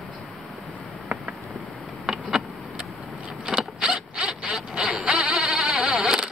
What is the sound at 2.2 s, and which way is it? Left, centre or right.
Vehicle, right.